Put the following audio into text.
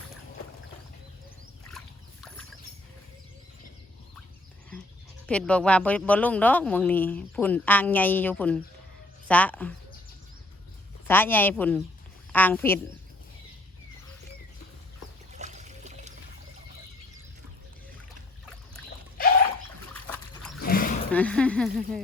เพชรบอกว่าบ่ลงดอกหมองนี้พุ่นอ่างใหญ่อยู่พุ่น สระ ใหญ่พุ่นอ่างเพชร